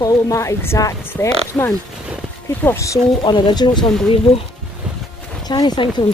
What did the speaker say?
Follow my exact steps, man. People are so unoriginal, it's unbelievable. Can't think for